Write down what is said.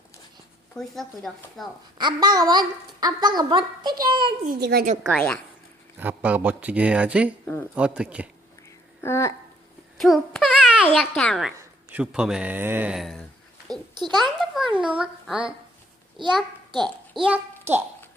벌써 그렸어. 아빠가 멋지게 해야지 찍어줄 거야. 아빠가 멋지게 해야지? 응. 어떻게? 좋다 이렇게 하면. 슈퍼맨. 기가 핸드폰 놓으면 이렇게 이렇게.